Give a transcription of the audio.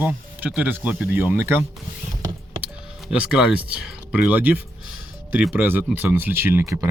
4 склопідйомника, яскравість приладів, 3 презет, ну це в нас лічильники.